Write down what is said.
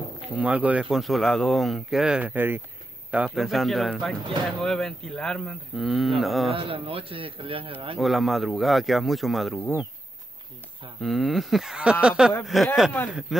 Como algo desconsoladón. ¿Qué, Eri? Estabas pensando en... ¿Para qué dejó de ventilar, man? No. La noche que le hace daño. O la madrugada, que has mucho madrugó. Quizá. Ah, pues bien, man.